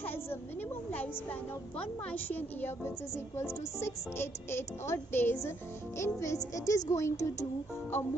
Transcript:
Has a minimum lifespan of 1 Martian year, which is equals to 688 Earth days, in which it is going to do a